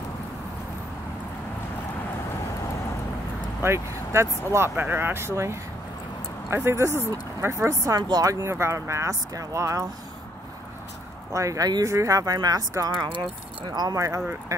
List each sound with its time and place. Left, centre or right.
3.6 s speech: right
4.7 s speech: right
11.3 s speech: right